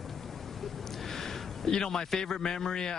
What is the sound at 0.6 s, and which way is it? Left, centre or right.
A man's voice, centre.